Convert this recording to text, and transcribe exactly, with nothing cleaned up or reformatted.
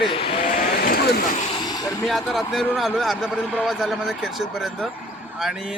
अं, चिपळूणला. तर मी आता रत्नागिरीवरून आलो आहे, अर्ध्यापर्यंत प्रवास झाला माझा खेरशेतपर्यंत आणि.